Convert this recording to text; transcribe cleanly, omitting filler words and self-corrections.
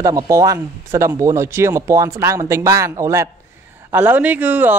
តែ1000 សិតតែ900ជាង1000ស្ដើងមិនទិញបាន OLED។ ឥឡូវនេះគឺ